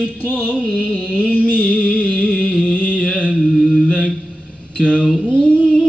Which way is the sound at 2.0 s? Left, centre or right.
Left.